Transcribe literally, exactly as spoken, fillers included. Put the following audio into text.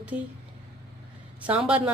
ஊற்றி சாம்பார்.